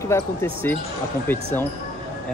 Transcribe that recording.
Que vai acontecer a competição? É